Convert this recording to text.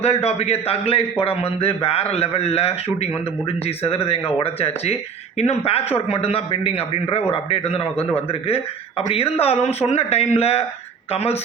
முதல் டாப்பிக்கே தக் லைஃப் படம் வந்து வேறு லெவலில் ஷூட்டிங் வந்து முடிஞ்சு செதற தேங்காய் உடைச்சாச்சு. இன்னும் பேட்ச் ஒர்க் மட்டும்தான் பெண்டிங் அப்படின்ற ஒரு அப்டேட் வந்து நமக்கு வந்து வந்திருக்கு. அப்படி இருந்தாலும் சொன்ன டைமில் கமல்.